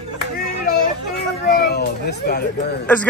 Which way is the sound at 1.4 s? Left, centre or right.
Left.